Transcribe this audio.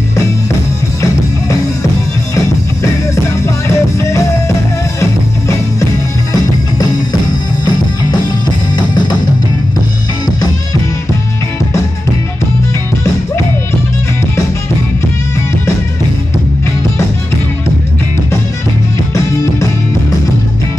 Y desaparecer.